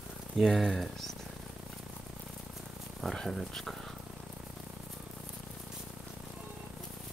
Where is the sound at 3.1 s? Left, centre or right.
Centre.